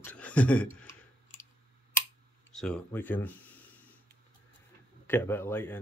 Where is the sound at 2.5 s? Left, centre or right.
Centre.